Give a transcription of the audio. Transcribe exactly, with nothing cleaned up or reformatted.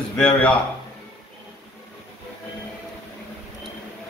Very hot.